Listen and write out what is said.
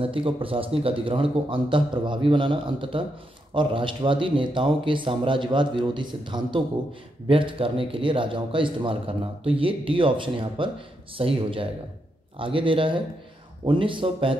राजनीतिक और प्रशासनिक अधिग्रहण को अंतः प्रभावी बनाना अंततः, और राष्ट्रवादी नेताओं के साम्राज्यवाद विरोधी सिद्धांतों को व्यर्थ करने के लिए राजाओं का इस्तेमाल करना। तो ये डी ऑप्शन यहाँ पर सही हो जाएगा। आगे दे रहा है 1935।